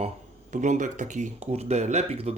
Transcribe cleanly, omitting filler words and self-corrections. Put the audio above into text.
Wygląda jak taki, kurde, lepik do.